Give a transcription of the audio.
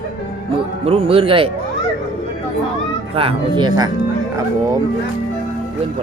มือรุ่นมื่นก็ได้ ค่ะ โอเคค่ะ ครับผม เว้น